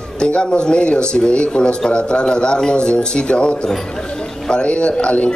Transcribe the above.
Tengamos medios y vehículos para trasladarnos de un sitio a otro, para ir al